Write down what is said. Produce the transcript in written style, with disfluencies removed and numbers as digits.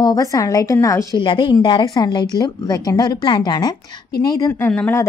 Over sunlight ഒന്നും ആവശ്യമില്ലാതെ indirect സൺലൈറ്റിൽ വെക്കേണ്ട ഒരു പ്ലാന്റ് ആണ്. പിന്നെ ഇത് നമ്മൾ.